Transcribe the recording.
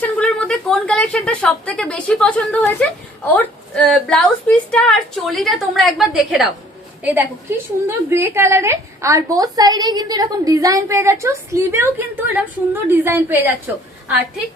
গুলোর মধ্যে কোন কালেকশনটা সব থেকে বেশি পছন্দ হয়েছে? ওর ব্লাউজ পিসটা আর চোলিটা তোমরা একবার দেখে নাও। এই দেখো কি সুন্দর গ্রে কালারে, আর বোথ সাইডে কিন্তু এরকম ডিজাইন পেয়ে যাচ্ছ, স্লিভেও কিন্তু এরকম সুন্দর ডিজাইন পেয়ে যাচ্ছ। আর ঠিক।